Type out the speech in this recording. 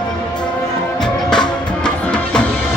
(no speech)